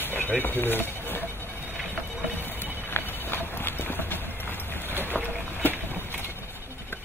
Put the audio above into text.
Schrägpinne.